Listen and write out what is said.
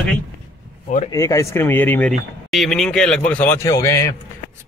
गई और एक आइसक्रीम ये रही मेरी। इवनिंग के लगभग 6:15 हो गए हैं।